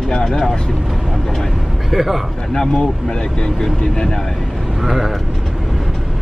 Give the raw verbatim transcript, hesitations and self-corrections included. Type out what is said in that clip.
Jäälle asti antoi mennä. Joo. Nämä muut melkein kynti nenää.